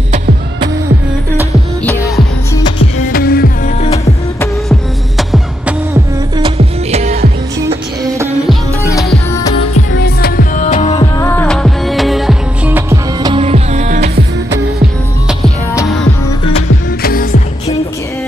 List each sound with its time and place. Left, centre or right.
1.9 s music: centre
3.1 s music: left
4.4 s music: centre; by 7.2 s right
8.8 s music: centre
9.8 s music: left
11.1 s music: centre; by 14.2 s right
15.2 s music: centre
17.0 s music: left